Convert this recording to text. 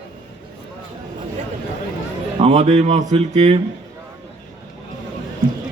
আমাদের এই মাহফিলকে।